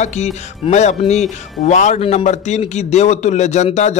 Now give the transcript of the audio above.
कि मैं अपनी वार्ड नंबर 3 की देवतुल्य जनता।